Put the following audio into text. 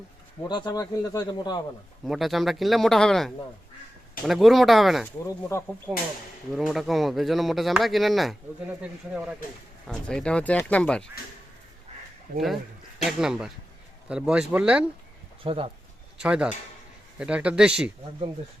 মোটা চামড়া কিনলে তো এটা মোটা হবে না। মোটা চামড়া কিনলে মোটা হবে না? না। মানে গরু মোটা হবে না? গরু মোটা খুব কম হবে। গরু মোটা কম হবে, এই জন্য মোটা চামড়া কিনেন না। ওই জন্য দেখে শুনে আমরা কিনি। আচ্ছা, এটা হচ্ছে এক নাম্বার। এটা এক নাম্বার। তাহলে বয়স বললেন? 6 দাঁত। 6 দাঁত। এটা একটা দেশি? একদম দেশি।